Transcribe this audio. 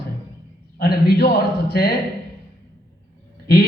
અને બીજો અર્થ છે. એ.